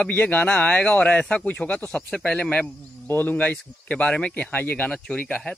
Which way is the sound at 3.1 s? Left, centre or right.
Left.